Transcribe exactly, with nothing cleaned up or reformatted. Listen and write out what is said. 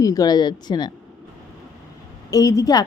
করা যাচ্ছে না। এইদিকে।